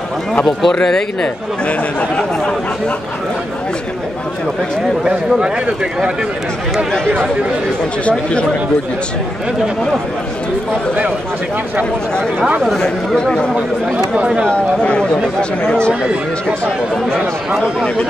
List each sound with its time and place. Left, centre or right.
0.5 s speech: centre
1.2 s speech: left
8.0 s speech: left
12.6 s speech: centre
13.9 s speech: right
14.5 s speech: centre
15.9 s speech: centre